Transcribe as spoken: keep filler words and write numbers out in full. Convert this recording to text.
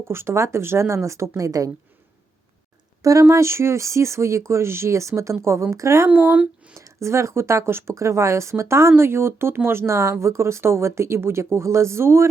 Куштувати вже на наступний день. Перемащую всі свої коржі сметанковим кремом. Зверху також покриваю сметаною. Тут можна використовувати і будь-яку глазурь.